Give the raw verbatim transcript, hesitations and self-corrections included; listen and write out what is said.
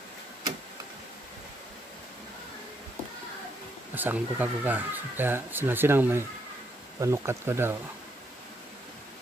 Pasang buka-buka supaya senang-senang mai penukat ko daw.